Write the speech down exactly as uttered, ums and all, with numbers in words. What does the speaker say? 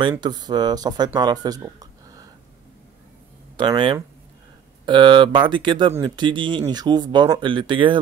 في صفحتنا على الفيسبوك. تمام. آه بعد كده بنبتدي نشوف بر... الاتجاه.